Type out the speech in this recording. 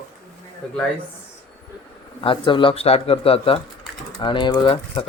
तर गाईस, आजचा blog start करतो आता. आणि हे बघा, सकाळ.